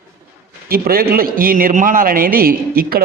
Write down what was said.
ఈ ప్రాజెక్టులో ఈ నిర్మాణాలు అనేది ఇక్కడ.